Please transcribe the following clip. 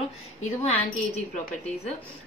இதுவும் anti ageing properties.